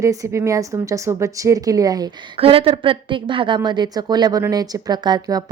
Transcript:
Recipe मी आज तुमच्यासोबत share केली आहे. खरं तर प्रत्येक भागामध्ये चकोल्या बनवण्याचे प्रकार किंवा